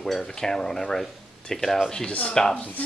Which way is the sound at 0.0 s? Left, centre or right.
Centre.